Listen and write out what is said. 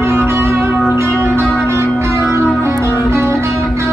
(no speech)